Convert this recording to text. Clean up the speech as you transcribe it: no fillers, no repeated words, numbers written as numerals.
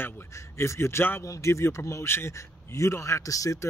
If your job won't give you a promotion, you don't have to sit there.